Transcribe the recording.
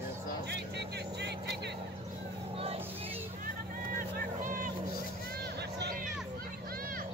Jay, take it! Jay, take it!